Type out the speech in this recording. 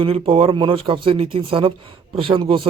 Sunil Pawar, Manoj Kapse, Nitin Sanap, Prashant Gosavi.